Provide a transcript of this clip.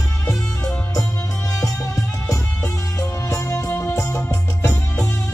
(no speech)